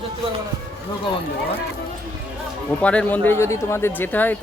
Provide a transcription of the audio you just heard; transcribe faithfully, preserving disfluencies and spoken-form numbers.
ওপারের মন্দিরে যদি তোমাদের যেতে হয়।